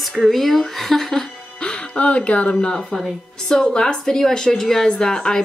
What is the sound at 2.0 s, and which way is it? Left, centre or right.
Speech, left.